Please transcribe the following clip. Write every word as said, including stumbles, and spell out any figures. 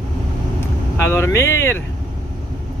A dormir.